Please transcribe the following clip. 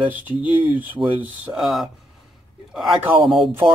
Us to use was, I call them old